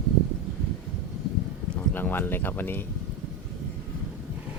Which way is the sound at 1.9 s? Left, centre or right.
Left.